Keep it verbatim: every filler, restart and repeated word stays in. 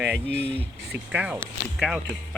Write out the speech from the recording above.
ยี่สิบเก้า สิบเก้าจุด